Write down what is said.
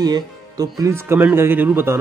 है तो please comment करके ज़रूर बताना।